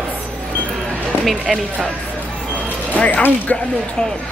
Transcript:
I mean, any tux. I don't got no tux.